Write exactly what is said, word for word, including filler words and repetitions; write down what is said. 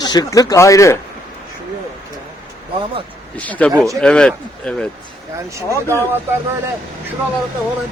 Şıklık ayrı. Şuraya bak ya. Damat. İşte bu. Evet, evet. Yani şimdiki damatlar böyle şuralarında falan.